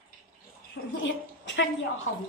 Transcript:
穿条好。